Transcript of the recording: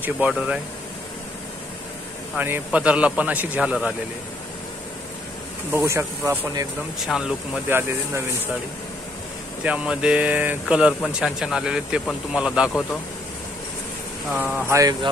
Border आहे आणि पदरला पण अशी झालर आलेली आहे. बघू शकता आपण, एकदम छान लुक मध्ये आलेली नवीन साडी. त्यामध्ये कलर पण छान छान आलेले, ते पण तुम्हाला दाखवतो. हा एक.